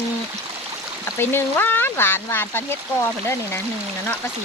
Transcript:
เอาไปนึ่งหวานหวานหวานปานเห็ดกอเพิ่นเด้อนี่นะ นึ่งนะเนาะ ป้าศรี